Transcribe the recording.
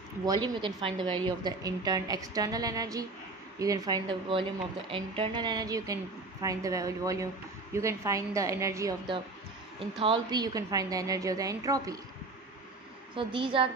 Volume, you can find the value of the external energy, you can find the volume of the internal energy, you can find the volume, you can find the energy of the enthalpy, you can find the energy of the entropy. So these are